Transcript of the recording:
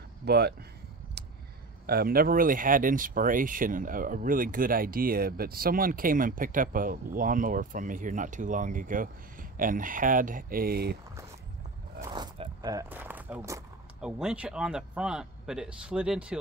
But never really had inspiration and a really good idea. But someone came and picked up a lawnmower from me here not too long ago and had a winch on the front, but it slid into